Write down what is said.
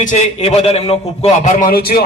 છે, એ બદલ એમનો ખૂબ ખૂબ આભાર માનું છું.